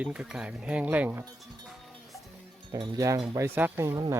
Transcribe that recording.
ดินก็กลายเป็นแห้งแล้งครับ แต่ยางใบซักนี่มันหนา